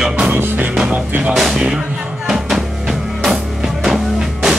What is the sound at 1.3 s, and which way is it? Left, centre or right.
Music, centre.